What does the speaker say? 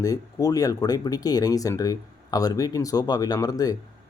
கூலியாள் குடைபிடிக்க இறங்கி சென்று அவர் வீட்டின் சோபாவில் அமர்ந்து.